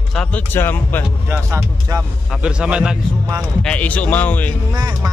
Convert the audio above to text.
1 jam, Pak. Udah 1 jam. Hampir sama tak Isuk mang. Kayak isuk mau. Neh.